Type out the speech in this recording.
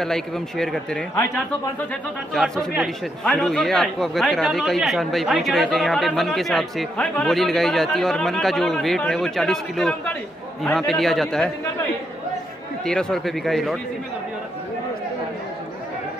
Like एवं share करते रहें। 400 500 600 400 से बोली शुरू हुई है। आपको अवगत करा दें, कई किसान भाई पूछ रहे थे यहाँ पे मन के हिसाब से बोली लगाई जाती है और मन का जो वेट है वो 40 किलो यहाँ पे लिया जाता है। 1300 रुपये बिका ये लॉट।